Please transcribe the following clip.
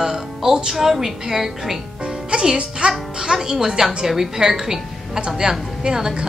Ultra Repair Cream，它其实它的英文是这样写，Repair Cream，它长这样子，非常的可。